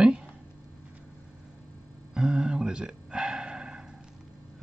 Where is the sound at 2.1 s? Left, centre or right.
Centre.